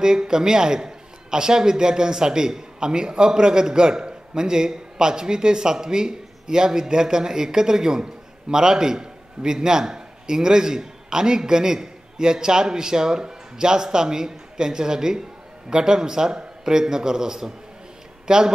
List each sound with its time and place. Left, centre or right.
0.0 s a man's voice: centre